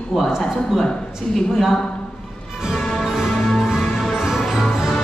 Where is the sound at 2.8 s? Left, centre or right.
Centre.